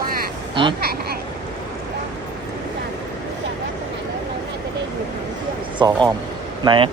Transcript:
อืม ถ่ายให้ จากลักษณะแล้วเราน่าจะได้อยู่หางเครื่อง สอออม ไหน